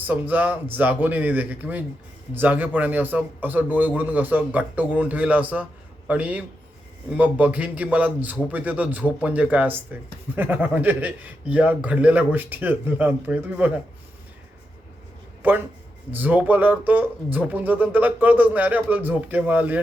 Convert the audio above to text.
समजा जागोनी नाही देखे, की मी जागेपणाने असं असं डोळे उघडून असं घट्ट उघडून ठेवील असं आणि मग बघीन की मला झोप येते तर झोप म्हणजे काय असते. म्हणजे या घडलेल्या गोष्टी आहेत लहानपणी, तुम्ही बघा. पण झोप आल्यावर तो झोपून जातो आणि त्याला कळतच नाही, अरे आपल्याला झोप केव्हा आली.